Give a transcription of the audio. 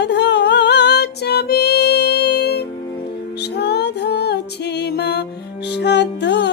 চাবি সাধাছে মা সাধ্য।